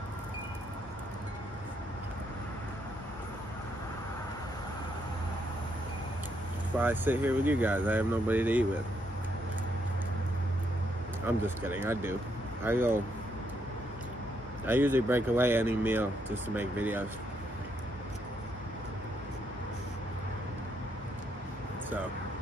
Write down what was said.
That's why I sit here with you guys. I have nobody to eat with. I'm just kidding. I do. I usually break away any meal just to make videos. So.